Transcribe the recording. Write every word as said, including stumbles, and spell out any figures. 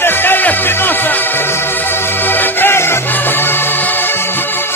De Pedro Espinosa. De Pedro.